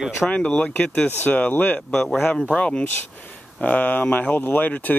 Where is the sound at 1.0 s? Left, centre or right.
Left.